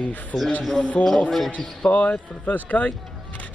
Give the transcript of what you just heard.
44, 45 for the first K.